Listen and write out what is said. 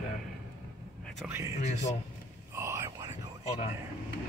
That's okay. I mean, it's all. Oh, I want to go in there.